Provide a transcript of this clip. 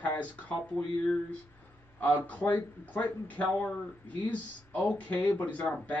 Past couple years. Clayton Keller, he's okay, but he's on a bad.